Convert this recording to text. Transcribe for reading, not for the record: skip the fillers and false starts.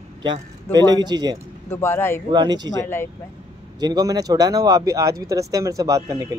क्या पहले की चीज़ें, दोबारा आई पुरानी चीज़ें लाइफ में। जिनको मैंने छोड़ा है ना, वो आज भी तरसते हैं मेरे से बात करने के लिए।